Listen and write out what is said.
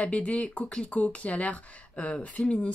La BD Coquelicot qui a l'air féministe.